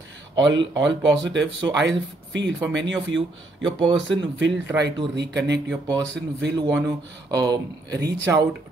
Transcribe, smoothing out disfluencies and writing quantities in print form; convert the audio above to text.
All positive. So I feel for many of you, your person will try to reconnect. Your person will want to reach out.